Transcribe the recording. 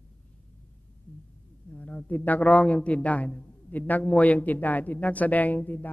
เราติดนักร้องยังติดได้นะติดนักมวยยังติดได้ติดนักแสดงยังติดได้